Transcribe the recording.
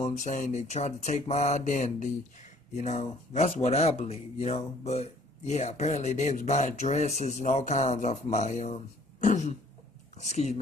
What I'm saying? They tried to take my identity, you know. That's what I believe, you know. But yeah, apparently they was buying dresses and all kinds off my excuse me.